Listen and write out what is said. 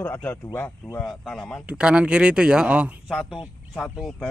Ada dua tanaman. Kanan kiri itu ya. Oh. Satu.